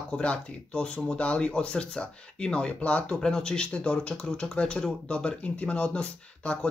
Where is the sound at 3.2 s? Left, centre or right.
Centre.